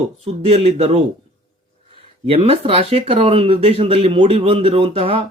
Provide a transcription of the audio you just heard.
ಸುದ್ದಿಯಲ್ಲಿದ್ದರು. MS Rajashekhar ಅವರ ನಿರ್ದೇಶನದಲ್ಲಿ ಮೂಡಿಬಂದಿರುವಂತಹ.